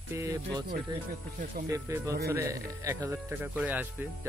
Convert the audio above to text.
পেঁপে বছরে 1000 টাকা করে আসবে।